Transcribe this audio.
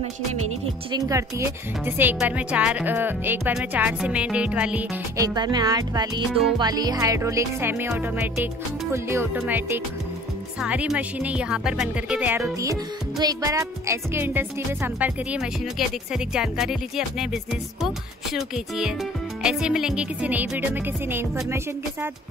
मशीनें मैन्युफैक्चरिंग करती है, जैसे एक बार में चार सीमेंट ईंट वाली, एक बार में 8 वाली, 2 वाली, hydraulic, semi automatic, fully automatic, सारी मशीनें यहाँ पर बन करके तैयार होती है। तो एक बार आप SK industry में संपर्क करिए, मशीनों की अधिक से अधिक जानकारी लीजिए, अपने बिजनेस को शुरू कीजिए। ऐसे मिलेंगे किसी नई वीडियो में किसी नई इन्फॉर्मेशन के साथ।